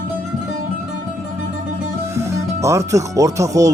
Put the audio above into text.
Artık ortak.